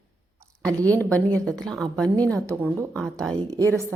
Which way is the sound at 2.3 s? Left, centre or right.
Right.